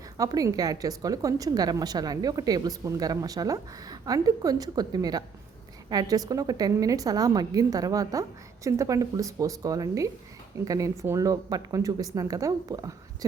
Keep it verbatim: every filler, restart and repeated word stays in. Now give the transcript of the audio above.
అప్పుడు ఇంకా యాడ్ చేసుకోవాలి. కొంచెం గరం మసాలా అండి, ఒక టేబుల్ స్పూన్ గరం మసాలా అంటే కొంచెం కొత్తిమీర యాడ్ చేసుకుని ఒక టెన్ మినిట్స్ అలా మగ్గిన తర్వాత చింతపండు పులుసు పోసుకోవాలండి. ఇంకా నేను ఫోన్లో పట్టుకొని చూపిస్తున్నాను కదా.